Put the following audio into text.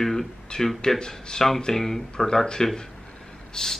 To get something productive.